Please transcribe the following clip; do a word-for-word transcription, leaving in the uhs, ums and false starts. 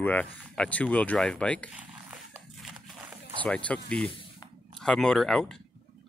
Uh, a two-wheel drive bike. So I took the hub motor out.